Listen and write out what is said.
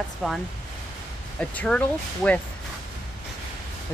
That's fun. A turtle with